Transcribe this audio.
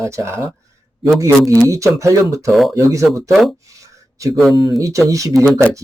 자, 여기 2008년부터 여기서부터 지금 2021년까지.